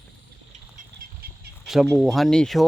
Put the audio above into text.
สบู่ฮันนี่โช